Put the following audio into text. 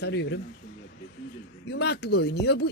Sarıyorum. Yumakla oynuyor. Bu.